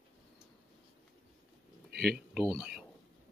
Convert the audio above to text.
え、どうなんやろ。